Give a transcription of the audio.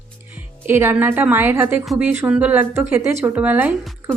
এই রান্নাটা মায়ের হাতে খুবই সুন্দর লাগতো খেতে ছোটোবেলায়, খুব।